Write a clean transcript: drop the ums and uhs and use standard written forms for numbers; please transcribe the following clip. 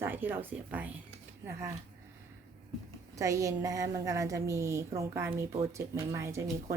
จ่ายที่เราเสียไปนะคะ ใจเย็นนะคะมันกำลังจะมีโครงการมีโปรเจกต์ใหม่ๆ จะมีคน